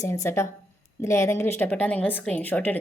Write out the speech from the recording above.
Designs കേട്ടോ. ഇതിലേതെങ്കിലും ഇഷ്ടപ്പെട്ടാൽ നിങ്ങൾ സ്ക്രീൻഷോട്ട് എടുക്കുക.